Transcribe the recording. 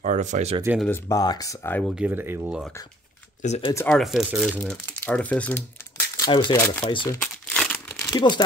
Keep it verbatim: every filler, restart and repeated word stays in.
Artificer. At the end of this box, I will give it a look. Is it, it's Artificer, isn't it? Artificer? I would say Artificer. People stop.